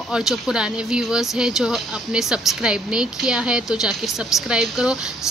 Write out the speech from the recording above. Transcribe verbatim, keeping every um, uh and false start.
और जो पुराने व्यूअर्स हैं जो आपने सब्सक्राइब नहीं किया है तो जाके सब्सक्राइब करो।